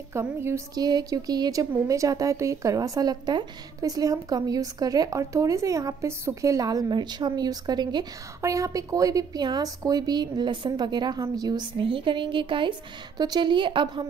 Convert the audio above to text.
कम use किए हैं क्योंकि ये जब मुंह में जाता है तो ये कड़वा सा लगता है, तो इसलिए हम कम यूज़ कर रहे हैं। और थोड़े से यहाँ पे सूखे लाल मिर्च हम यूज़ करेंगे और यहाँ पे कोई भी प्याज, कोई भी लहसुन वगैरह हम यूज़ नहीं करेंगे गाइस। तो चलिए अब हम